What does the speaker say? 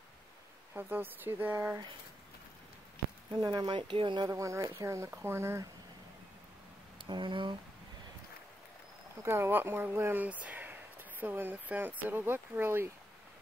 Have those two there. And then I might do another one right here in the corner. I don't know. I've got a lot more limbs to fill in the fence. It'll look really